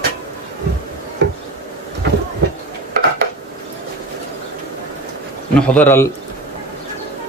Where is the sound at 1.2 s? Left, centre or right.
Right.